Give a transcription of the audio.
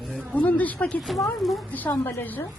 Bunun dış paketi var mı? Dış ambalajı.